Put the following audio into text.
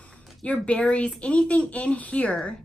Your berries, anything in here.